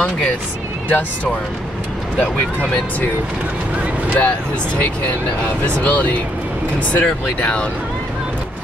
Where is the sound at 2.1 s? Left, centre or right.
Centre.